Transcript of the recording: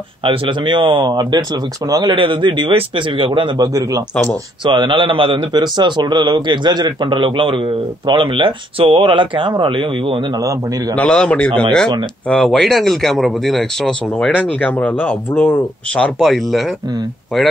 அது சில சமயம் அப்டேட்ஸ்ல ஃபிக்ஸ் பண்ணுவாங்க, இல்லாட்டி அது வந்து டிவைஸ் ஸ்பெசிஃபிக்கா கூட அந்த பக் இருக்கலாம். ஆமா. ஸோ அதனால நம்ம அதை வந்து பெருசா சொல்ற அளவுக்கு எக்ஸாஜரேட் பண்ற அளவுக்குலாம் ஒரு ப்ராப்ளம் இல்ல. ஸோ ஓவராலா கேமராலையும் விவோ வந்து நல்லா தான் பண்ணிருக்காங்க. நல்லா தான் பண்ணிருக்காங்க. S1. Wide angle camera பத்தி நான் எக்ஸ்ட்ரா சொல்லணும். வைட் ஆங்கிள் கேமரால அவ்வளோ ஷார்ப்பா இல்ல. வைட்.